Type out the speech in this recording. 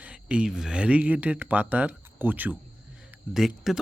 এই ভ্যারিগেটেড পাতার কচু দেখতে তো।